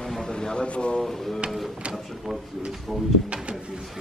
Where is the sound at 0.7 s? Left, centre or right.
Left.